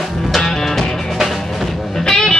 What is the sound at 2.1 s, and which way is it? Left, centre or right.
Music, centre.